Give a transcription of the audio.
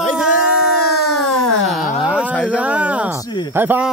잘 잡아요, 역시. 하이파이.